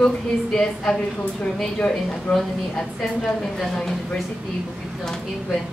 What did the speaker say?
Took his BS Agriculture major in Agronomy at Central Mindanao University, Bukidnon in